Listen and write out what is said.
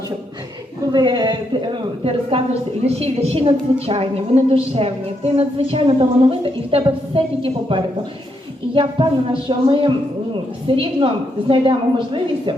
Коли ти розказуєш вірші, вірші надзвичайні, вони душевні, ти надзвичайно талановита і в тебе все тільки попереду. І я впевнена, що ми все рівно знайдемо можливість.